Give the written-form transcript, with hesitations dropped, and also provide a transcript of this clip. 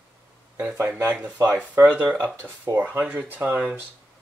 And if I magnify further up to 400 times,